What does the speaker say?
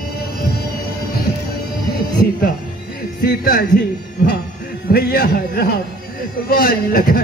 सीता, सीता जी, वाह भैया राम, वाह लखन।